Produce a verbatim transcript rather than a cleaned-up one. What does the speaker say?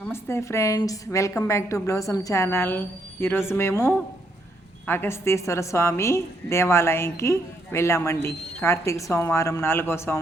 నమస్తే friends, welcome back to Blossom channel. ఈరోజు మేము అగస్తీశ్వర స్వామి దేవాలయంకి వెళ్ళామండి. కార్తీక సోమవారం నాలుగో సోమవారం.